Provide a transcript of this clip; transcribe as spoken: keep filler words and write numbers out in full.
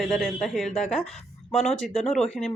ಇದ್ದಾರೆ ಅಂತ ಹೇಳಿದಾಗ ಮನೋಜ್ ಇದ್ದನು ರೋಹಿಣಿ.